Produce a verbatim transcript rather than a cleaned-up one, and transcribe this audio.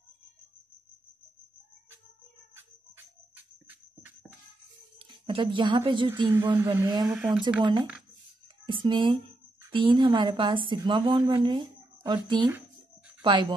मतलब यहाँ पे जो तीन बॉन्ड बन रहे हैं वो कौन से बॉन्ड हैं? इसमें तीन हमारे पास सिग्मा बॉन्ड बन रहे हैं और तीन पाई बॉन्ड।